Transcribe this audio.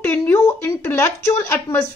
A new intellectual atmosphere.